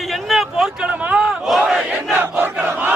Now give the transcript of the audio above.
என்ன போர்க்களமா? என்ன போர்க்களமா?